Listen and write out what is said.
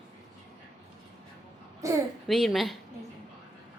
ได้ยินไหม